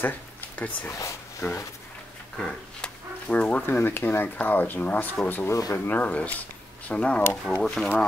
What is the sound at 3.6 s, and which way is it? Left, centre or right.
Speech, left.